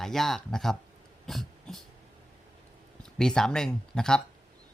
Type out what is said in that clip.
ายากนะครับ ปี 31 นะครับ